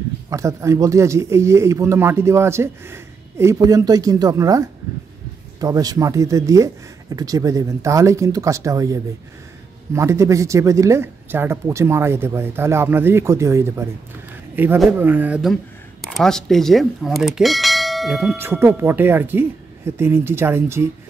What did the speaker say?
অর্থাৎ আমি বলতে চাইছি এই যে এই পর্যন্ত মাটি দেওয়া আছে, এই পর্যন্তই কিন্তু আপনারা টবের মাটিতে দিয়ে একটু চেপে দেবেন, তাহলেই কিন্তু কাজটা হয়ে যাবে। মাটিতে বেশি চেপে দিলে চারাটা পচে মারা যেতে পারে, তাহলে আপনাদেরই ক্ষতি হয়ে যেতে পারে। এইভাবে একদম ফার্স্ট স্টেজে আমাদেরকে এরকম ছোটো পটে আর কি 3 ইঞ্চি 4 ইঞ্চি।